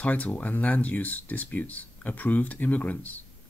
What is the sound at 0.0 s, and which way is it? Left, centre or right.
Speech, left.